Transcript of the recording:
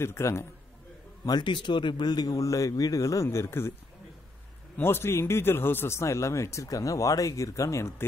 இருக்கிறாங்க. Multi storey building உள்ள வீடுகளும் இங்கே இருக்குது. Mostly individual houses தான் எல்லாமே வச்சுருக்காங்க. வாடகைக்கு இருக்கான்னு எனக்கு.